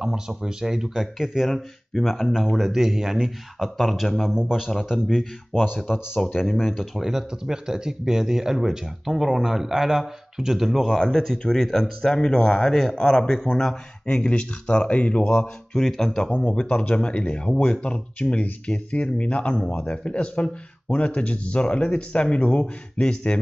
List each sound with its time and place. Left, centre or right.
0.0 s speech: centre
4.9 s speech: centre
5.5 s speech: centre
6.2 s speech: centre
10.9 s speech: centre
14.0 s speech: left
15.7 s speech: centre
16.3 s speech: left